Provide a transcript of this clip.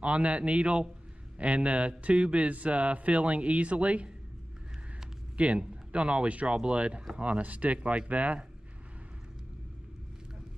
On that needle, and the tube is filling easily. Again, don't always draw blood on a stick like that.